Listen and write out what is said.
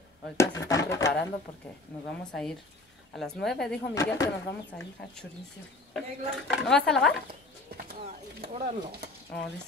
Ahorita se están preparando porque nos vamos a ir a las 9. Dijo Miguel que nos vamos a ir a Churintzio. ¿No vas a lavar? Ay, ahora no. No, dice.